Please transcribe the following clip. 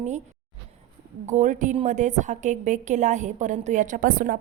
मी गोल टीनमध्येच हा cake bake केला आहे, परंतु याच्यापासून.